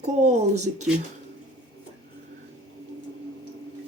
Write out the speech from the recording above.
Коржики.